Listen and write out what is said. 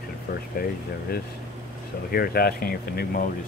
To the first page, there it is. So here it's asking if the new mode is